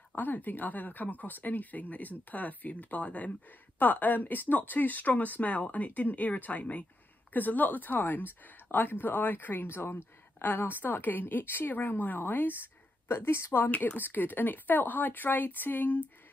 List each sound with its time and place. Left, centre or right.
0.1 s a woman's voice: left
13.1 s speech: left